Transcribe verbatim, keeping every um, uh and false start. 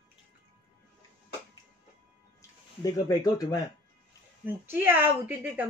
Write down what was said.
你個鼻哥做咩？唔知啊，無端端咁。